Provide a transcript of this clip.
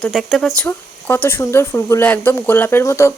তো দেখতে পাচ্ছ কত সুন্দর ফুলগুলো, একদম গোলাপের মতো।